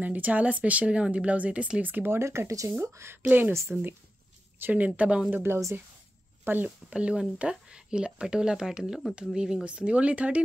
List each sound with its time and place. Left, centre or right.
0.0 s speech: right
2.0 s speech: right
2.8 s speech: right
3.2 s speech: right
4.6 s speech: right
5.3 s speech: right
6.9 s speech: right